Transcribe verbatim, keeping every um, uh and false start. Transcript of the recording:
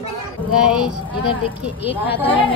Guys इधर देखिए एक हाथ में।